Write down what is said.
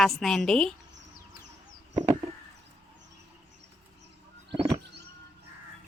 కాస్తున్నాయండి.